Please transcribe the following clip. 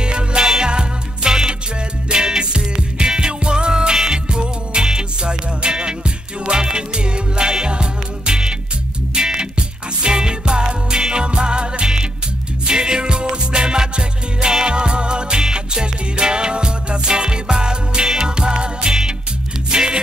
Lion. So the dread them say, if you want to go to Zion, you have to name lion. I say we bad, we no mad. See the roots, them I check it out. I check it out. I saw we bad, we no mad. See the